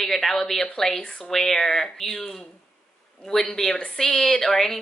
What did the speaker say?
Figured that would be a place where you wouldn't be able to see it or anything.